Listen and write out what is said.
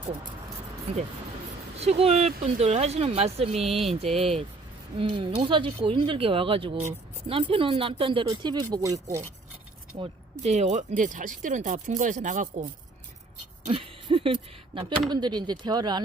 이제 시골 분들 하시는 말씀이 이제 농사 짓고 힘들게 와가지고 남편은 남편대로 TV 보고 있고, 이제 자식들은 다 분가해서 나갔고 남편분들이 이제 대화를 안.